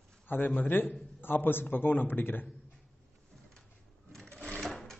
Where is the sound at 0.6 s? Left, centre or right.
Left.